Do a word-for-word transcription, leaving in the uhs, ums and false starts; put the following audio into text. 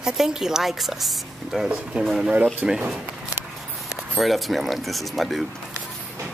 I think he likes us. He does. He came running right up to me. Right up to me. I'm like, this is my dude.